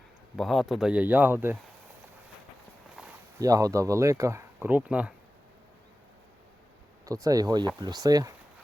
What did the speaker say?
Багато дає ягоди. Ягода велика, крупна. То це його є плюси.